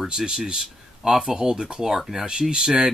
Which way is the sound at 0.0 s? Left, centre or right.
Centre.